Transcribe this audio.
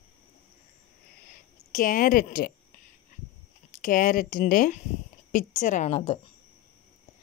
Carrot, ക്യാരറ്റിന്റെ പിക്ചറാണത്.